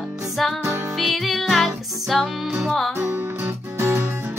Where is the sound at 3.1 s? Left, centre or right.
Right.